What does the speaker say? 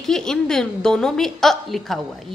देखिए इन दोनों में अ लिखा हुआ है।